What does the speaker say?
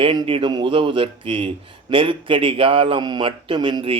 வேண்டிடும் உதவுதற்கு நெருக்கடி காலம் மட்டுமின்றி.